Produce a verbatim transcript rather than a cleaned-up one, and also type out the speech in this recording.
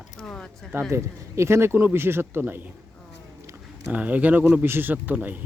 ও আচ্ছা, তাদের এখানে কোনো বিশেষত্ব নাই। হ্যাঁ, এখানে কোনো বিশেষত্ব নাই।